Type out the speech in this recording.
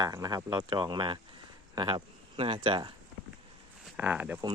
างนะครับ เราจองมานะครับ น่าจะ เดี๋ยวผม